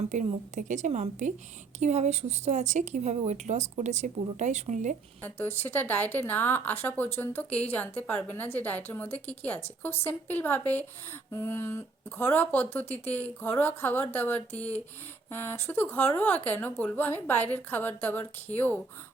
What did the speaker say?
মাম্পির মুখ থেকে যে মাম্পি কিভাবে সুস্থ আছে, কিভাবে ওয়েট লস করেছে, পুরোটাই শুনলে। তো সেটা ডায়েটে না আসা পর্যন্ত কেউই জানতে পারবে না যে ডায়েটের মধ্যে কী কী আছে। খুব সিম্পলভাবে ঘরোয়া পদ্ধতিতে ঘরোয়া খাবার দাবার দিয়ে, শুধু ঘরোয়া কেন বলবো, আমি বাইরের খাবার দাবার খেয়েও।